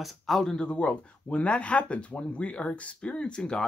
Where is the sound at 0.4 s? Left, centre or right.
Centre.